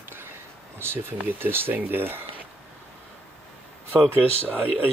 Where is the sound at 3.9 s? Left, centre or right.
Right.